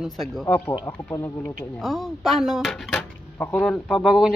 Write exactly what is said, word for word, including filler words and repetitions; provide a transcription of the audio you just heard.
Ng sago? Opo, ako po nagluluto niya. Oh, paano? Pakulo, pabago.